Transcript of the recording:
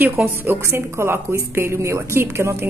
Eu sempre coloco o espelho meu aqui, porque eu não tenho